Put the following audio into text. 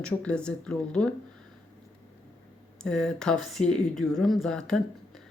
Çok lezzetli oldu. Tavsiye ediyorum zaten.